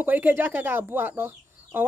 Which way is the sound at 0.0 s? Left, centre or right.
Right.